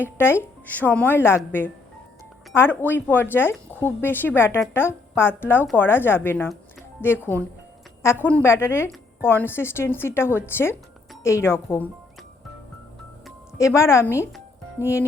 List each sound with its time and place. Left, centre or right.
0.0 s speech: centre
8.0 s speech: centre
13.6 s speech: centre